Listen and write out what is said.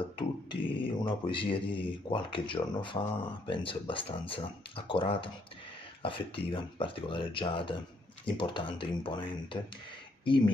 A tutti, una poesia di qualche giorno fa, penso abbastanza accorata, affettiva, particolareggiata, importante, imponente. I